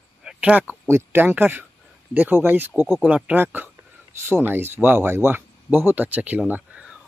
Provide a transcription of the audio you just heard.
Truck with tanker. देखो guys, Coca Cola truck, so nice, वाह भाई वाह, बहुत अच्छा खिलौना।